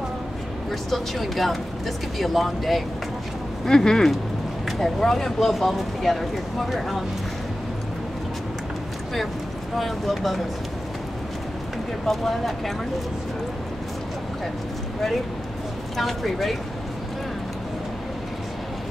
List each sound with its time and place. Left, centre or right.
0.7 s speech: centre
3.6 s speech: centre
9.8 s speech: centre
12.1 s speech: centre
16.0 s speech: centre